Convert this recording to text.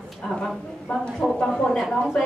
บางคนเนี่ยร้องเฟ